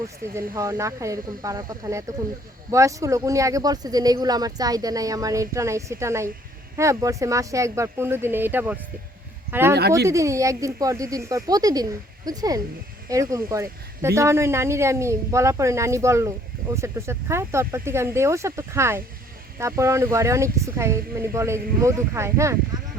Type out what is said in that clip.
করছে যে হ না খাই এরকম পারার কথা না, এতক্ষণ বয়স্ক লোক, উনি আগে বলছে যে এগুলো আমার চাহিদা নাই, আমার এটা নাই সেটা নাই, হ্যাঁ বলছে মাসে একবার 15 দিনে এটা বলছে। আর এখন প্রতিদিনই একদিন পর দুদিন পর প্রতিদিন, বুঝছেন, এরকম করে। তো তখন ওই নানিরে আমি বলার পরে নানি বললো ঔষধ টৌষধ খায়, তারপর থেকে আমি দিই ঔষধ তো খায়, তারপর অনেক ঘরে অনেক কিছু খায়, মানে বলে মধু খায়, হ্যাঁ।